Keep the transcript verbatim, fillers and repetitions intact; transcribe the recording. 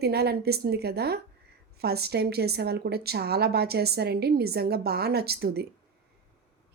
తినాలనిపిస్తుంది కదా. First time చేసే వాళ్ళు కూడా చాలా బాగా చేస్తారండి, నిజంగా బాగా నచ్చుతుంది.